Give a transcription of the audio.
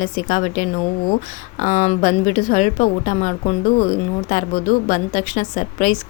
ಸಿಕ್ಕಾಪಟ್ಟೆ ನೋವು. ಬಂದುಬಿಟ್ಟು ಸ್ವಲ್ಪ ಊಟ ಮಾಡಿಕೊಂಡು ನೋಡ್ತಾ ಇರ್ಬೋದು. ಬಂದ ತಕ್ಷಣ ಸರ್ಪ್ರೈಸ್.